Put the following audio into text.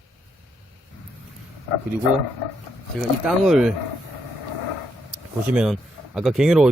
그리고 제가 이 땅을 보시면 아까 갱이로.